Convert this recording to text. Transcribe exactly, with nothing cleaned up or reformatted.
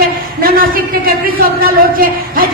না নাসিক থেকে কৃষকরা লড়ছে।